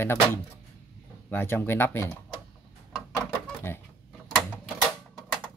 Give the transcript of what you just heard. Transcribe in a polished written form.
Nắp pin và trong cái nắp này. Này.